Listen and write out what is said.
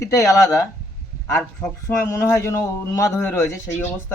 আলাদা। আর সবসময় মনে হয় যেন উন্মাদ হয়ে রয়েছে সেই অবস্থা।